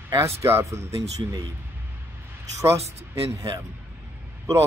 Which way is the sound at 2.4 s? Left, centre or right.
Right.